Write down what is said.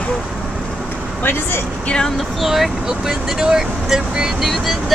What is it? Get on the floor, open the door, every new.